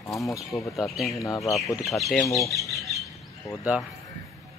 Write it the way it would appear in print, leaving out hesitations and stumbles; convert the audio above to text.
हम उसको बताते हैं जनाब, आपको दिखाते हैं वो पौधा।